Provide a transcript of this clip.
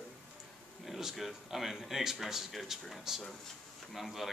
It was good. I mean, any experience is a good experience. So I mean, I'm glad I.